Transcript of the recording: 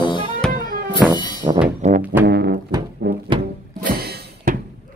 (no speech)